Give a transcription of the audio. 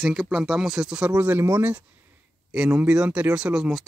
Recién que plantamos estos árboles de limones, en un video anterior se los mostré.